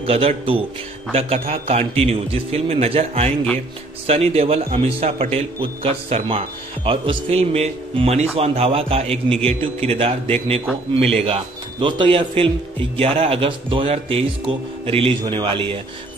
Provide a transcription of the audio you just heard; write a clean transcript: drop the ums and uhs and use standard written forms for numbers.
गदर 2 the कथा continue, जिस film में नजर आएंगे सनी देओल, अमीषा पटेल, उत्कर्ष शर्मा और उस फिल्म में मनीष वांधावा का एक निगेटिव किरदार देखने को मिलेगा। दोस्तों यह फिल्म 11 अगस्त 2023 को रिलीज होने वाली है।